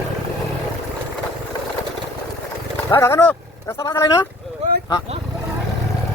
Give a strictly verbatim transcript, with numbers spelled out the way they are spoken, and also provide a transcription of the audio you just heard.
काय काका, रस्ता बरा झालाय ना? हा.